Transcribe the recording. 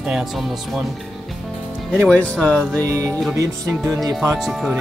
Stance on this one. Anyways, it'll be interesting doing the epoxy coating.